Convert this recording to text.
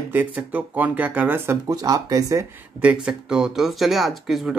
देख सकते हो, कौन क्या कर रहा है सब कुछ आप कैसे देख सकते हो। तो चलिए आज की इस वीडियो।